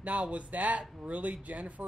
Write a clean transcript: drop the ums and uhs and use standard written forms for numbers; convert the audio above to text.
Now, was that really Jennifer